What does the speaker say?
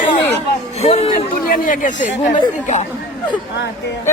গরুদের তুলিয়ে নিয়ে গেছে ঘুমের থেকে।